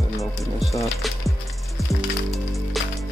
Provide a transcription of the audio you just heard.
And open this up.